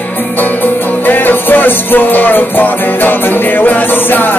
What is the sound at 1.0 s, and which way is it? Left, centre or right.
Music, left.